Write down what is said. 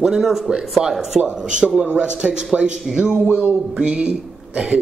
When an earthquake, fire, flood, or civil unrest takes place, you will be a